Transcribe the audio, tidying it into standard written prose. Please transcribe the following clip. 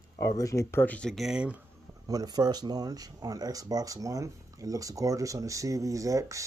I originally purchased the game when it first launched on Xbox One. It looks gorgeous on the Series X.